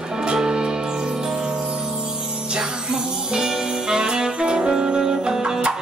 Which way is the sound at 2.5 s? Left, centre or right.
Right.